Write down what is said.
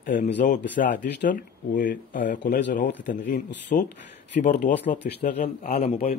مزود بساعة digital و equalizer اهوت لتنغيم الصوت. في برضو وصلة بتشتغل على موبايل.